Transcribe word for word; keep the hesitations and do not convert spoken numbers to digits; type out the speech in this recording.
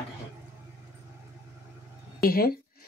है। ये है।